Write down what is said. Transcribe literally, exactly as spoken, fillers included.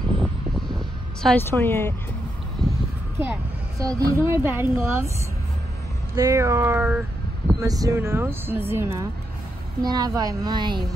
Size twenty-eight. Okay, so these are my batting gloves. They are Mizuno's. Mizuno. And then I buy my